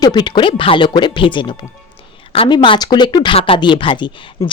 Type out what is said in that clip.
ওপিট করে ভালো করে ভেজে নেব। আমি মাছগুলো একটু ঢাকা দিয়ে ভাজি।